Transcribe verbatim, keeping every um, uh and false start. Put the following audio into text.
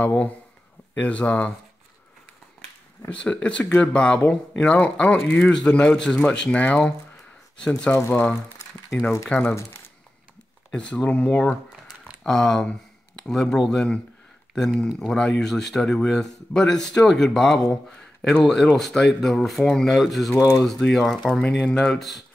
Bible is uh, it's a, it's a good Bible. You know, I don't I don't use the notes as much now since I've uh, you know, kind of, it's a little more um, liberal than than what I usually study with, but it's still a good Bible. It'll it'll state the Reformed notes as well as the uh, Arminian notes.